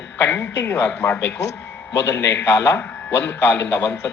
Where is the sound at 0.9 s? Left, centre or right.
Left.